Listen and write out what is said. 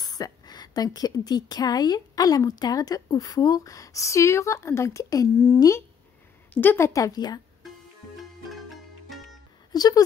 Donc des cailles à la moutarde au four sur donc un nid de Batavia. Je vous